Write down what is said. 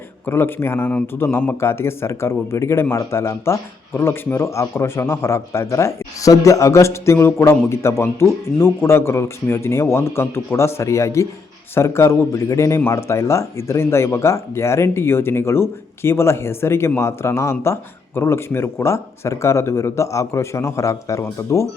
ಗೃಹಲಕ್ಷ್ಮಿ ಹಣ ಅನ್ನುವಂಥದ್ದು ನಮ್ಮ ಖಾತೆಗೆ ಸರ್ಕಾರವು ಬಿಡುಗಡೆ ಮಾಡ್ತಾ ಇಲ್ಲ ಅಂತ ಗೃಹಲಕ್ಷ್ಮಿಯವರು ಆಕ್ರೋಶವನ್ನು ಹೊರಹಾಕ್ತಾ ಇದ್ದಾರೆ. ಸದ್ಯ ಆಗಸ್ಟ್ ತಿಂಗಳು ಕೂಡ ಮುಗಿತಾ ಬಂತು, ಇನ್ನೂ ಕೂಡ ಗೃಹಲಕ್ಷ್ಮಿ ಯೋಜನೆಯ ಒಂದು ಕಂತು ಕೂಡ ಸರಿಯಾಗಿ ಸರ್ಕಾರವು ಬಿಡುಗಡೆನೇ ಮಾಡ್ತಾ ಇಲ್ಲ. ಇದರಿಂದ ಇವಾಗ ಗ್ಯಾರಂಟಿ ಯೋಜನೆಗಳು ಕೇವಲ ಹೆಸರಿಗೆ ಮಾತ್ರನಾ ಅಂತ ಗೃಹಲಕ್ಷ್ಮಿಯರು ಕೂಡ ಸರ್ಕಾರದ ವಿರುದ್ಧ ಆಕ್ರೋಶವನ್ನು ಹೊರಹಾಕ್ತಾ ಇರುವಂಥದ್ದು.